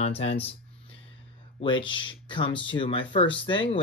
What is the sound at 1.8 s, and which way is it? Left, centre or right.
Speech, centre.